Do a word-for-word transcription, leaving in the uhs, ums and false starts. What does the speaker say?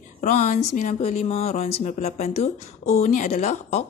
RON sembilan puluh lima, RON sembilan puluh lapan tu, O ni adalah.